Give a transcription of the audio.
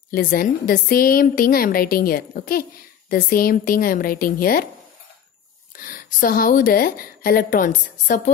Listen, the same thing I am writing here. Okay, the same thing I am writing here. So how the electrons, suppose